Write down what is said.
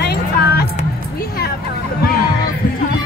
Toss. We have the ball.